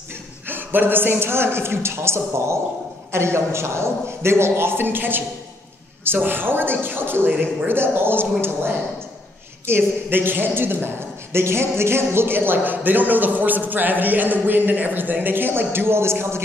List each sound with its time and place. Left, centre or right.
0.1 s a man's voice: right